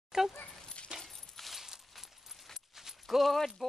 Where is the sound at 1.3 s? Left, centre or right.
Centre.